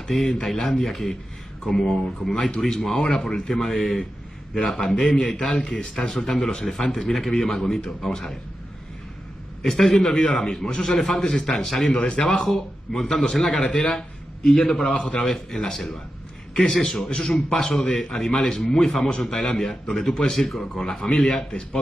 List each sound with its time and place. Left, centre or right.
0.1 s a man's voice: centre
3.4 s speech: centre
4.7 s a man's voice: centre
5.4 s a man's voice: centre
9.6 s a man's voice: centre
11.5 s speech: centre
12.1 s speech: centre
12.4 s a man's voice: centre
15.0 s a man's voice: left
15.2 s a man's voice: centre